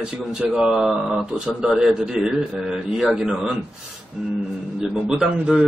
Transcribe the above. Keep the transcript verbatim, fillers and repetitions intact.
지금 제가 또 전달해 드릴 이야기는 음 이제 뭐 무당들.